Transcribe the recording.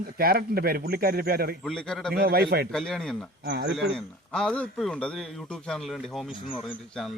ക്യാരക്ടറിന്റെ പേര്, പുള്ളിക്കാരിന്റെ പേര് അറിയാം? പുള്ളിക്കാരുടെ നിങ്ങളെ വൈഫായിട്ട്. കല്യാണി എന്ന. കല്യാണി എന്ന. അത് ഇപ്പോഴും ഉണ്ട്. അത് യൂട്യൂബ് ചാനൽ വേണ്ടി ഹോമീസ് എന്ന് പറഞ്ഞിട്ട് ചാനൽ.